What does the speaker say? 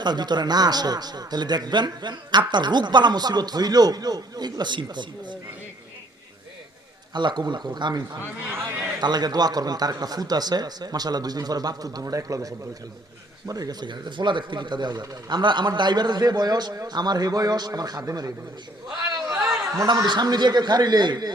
আপনার ভিতরে না আসে, তাহলে দেখবেন আপনার রোগ বালা মুসিবত হইল এগুলো সিম্পল। আল্লাহ কবুল করুক, আমিন। তার লাগে দোয়া করবেন। তার একটা ফুত আছে মাশাআল্লাহ, 2 দিন পরে বাপ ফুত দুটোটা এক লগে ফুটবল খেলবে। মরে গেছে ফোলা দেখতে কিতা দেওয়া যায়। আমরা আমার ড্রাইভারের যে বয়স, আমার হে বয়স, আমার খাদেমের হে বয়স, মোটামুটি সামনে দিয়ে কেউ খারিলে।